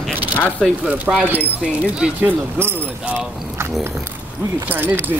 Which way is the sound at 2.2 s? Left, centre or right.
Right.